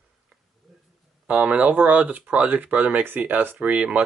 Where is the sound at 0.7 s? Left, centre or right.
Centre.